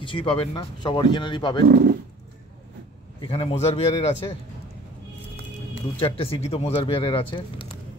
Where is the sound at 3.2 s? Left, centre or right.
Left.